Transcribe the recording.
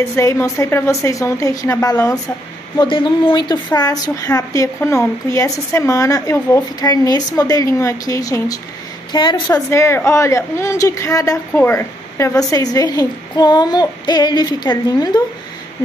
Pesei, mostrei pra vocês ontem aqui na balança. Modelo muito fácil, rápido e econômico. E essa semana eu vou ficar nesse modelinho aqui, gente. Quero fazer, olha, um de cada cor, pra vocês verem como ele fica lindo.